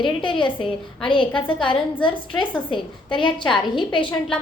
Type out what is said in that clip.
Hereditary असेल आणि एकाचं कारण जर स्ट्रेस असेल, तर ह्या चारही पेशंटला.